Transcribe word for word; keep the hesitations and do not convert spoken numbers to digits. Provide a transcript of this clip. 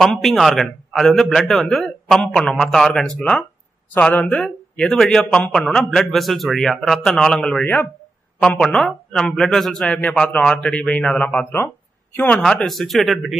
Pumping organ. அது வந்து பிளட்டை வந்து பம்ப் பண்ணும் மற்ற ஆர்கன்ஸ்க்குலாம். ஸோ அதை வந்து எது வழியா பம்ப் பண்ணணும்னா பிளட் வெசல்ஸ் வழியா, ரத்த நாளங்கள் வழியா பம்ப் பண்ணோம். நம்ம பிளட் வெசல்ஸ் ஏற்கனவே பார்த்துட்டோம், ஆர்டரி, வெயின் அதெல்லாம் பார்த்துட்டோம். Human heart is situated between.